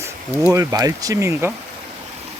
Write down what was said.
5월 말쯤인가?